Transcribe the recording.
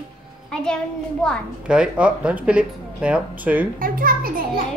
I don't one. Okay, up, don't spill it. Now, two. I'm dropping it.